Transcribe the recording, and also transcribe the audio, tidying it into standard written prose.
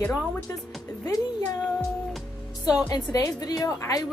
Get on with this video. So in today's video, I